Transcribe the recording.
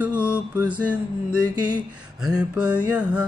धूप जिंदगी हर पल यहाँ।